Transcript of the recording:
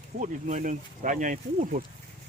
พูดอีกหน่วยหนึ่งสายใหญ่พูดพูด